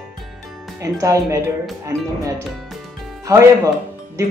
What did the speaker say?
antimatter and matter. However, the